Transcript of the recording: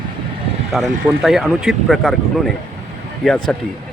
कारण कोणताही अनुचित प्रकार घडू नये यासाठी.